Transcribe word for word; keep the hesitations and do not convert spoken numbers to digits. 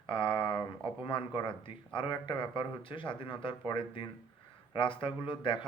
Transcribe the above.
অপমান করার দিক। আরও একটা ব্যাপার হচ্ছে, স্বাধীনতার পরের দিন রাস্তাগুলো দেখা।